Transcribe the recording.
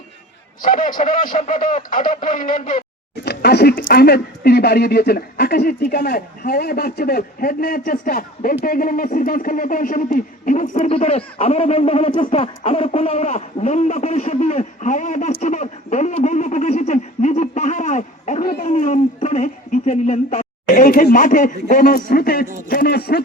সাবেক সাধারণ সম্পাদক আদমপুর ইউনিয়ন। আশিক আহমেদ তিনি বাড়িয়ে দিয়েছেন আকাশের ঠিকানায়, হাওয়ায় বাড়ছে বল, হেড নেওয়ার চেষ্টা, বল পেয়ে গেলেন নাসিরগঞ্জ খেলোয়াড় কল্যাণ সমিতি। ডিবক্সের ভিতরে আবারও বল দখলের চেষ্টা, আবারও কুলাউড়া লম্বা করে শট দিলেন, হাওয়ায় বাড়ছে বল, দলীয় গোলরক্ষক এসেছেন নিজে পাহারায়, এখনো তার নিয়ন্ত্রণে দিতে নিলেন। এই মাঠে গণস্রোতে জনস্রোত।